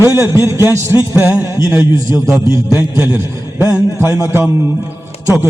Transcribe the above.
Böyle bir gençlik de yine yüzyılda bir denk gelir. Ben kaymakam çok